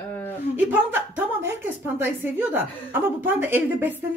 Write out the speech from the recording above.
Panda tamam, herkes pandayı seviyor da ama bu panda evde beslenir.